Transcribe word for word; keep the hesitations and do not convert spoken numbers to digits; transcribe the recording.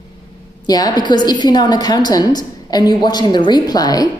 Yeah, because if you're now an accountant and you're watching the replay,